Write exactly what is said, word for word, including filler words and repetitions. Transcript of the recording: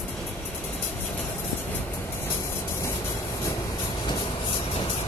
(no speech)